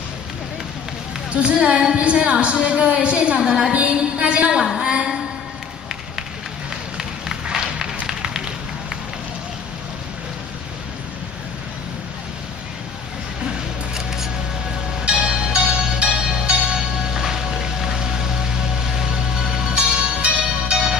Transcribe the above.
主持人、评审老师、各位现场的来宾，大家晚安。